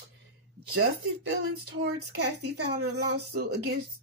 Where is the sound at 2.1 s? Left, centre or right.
Right.